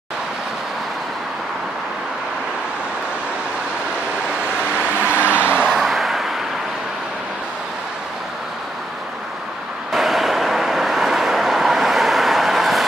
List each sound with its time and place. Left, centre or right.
4.8 s vehicle: left
5.7 s vehicle: centre
9.9 s vehicle: centre